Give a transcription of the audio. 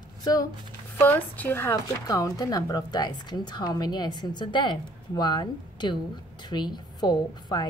So first you have to count the number of the ice creams. How many ice creams are there? 1, 2, 3, 4, 5,